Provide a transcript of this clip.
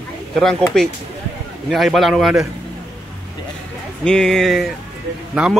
Kerang kopek. Ini air balang orang ada. Ni nama.